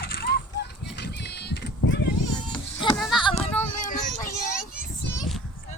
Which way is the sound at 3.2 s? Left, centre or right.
Centre.